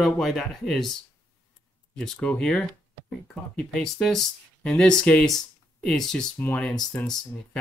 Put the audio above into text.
Out why that is. Just go here, we copy paste this. In this case, it's just one instance, and it